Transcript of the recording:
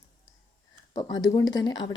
അപ്പം അതുകൊണ്ട് തന്നെ അവിടെ.